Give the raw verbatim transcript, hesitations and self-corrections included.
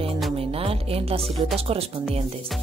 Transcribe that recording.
Fenomenal en las siluetas correspondientes.